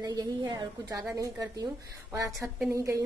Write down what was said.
यही है और कुछ ज़्यादा नहीं करती हूँ। और आज छत पे नहीं गई।